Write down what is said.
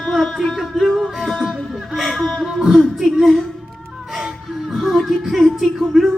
ความจริงกับลูก ความจริงแล้ว พ่อที่แท้จริงของลูก